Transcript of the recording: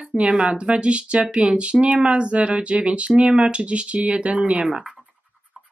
Nie ma, 25 nie ma, 09 nie ma, 31 nie ma.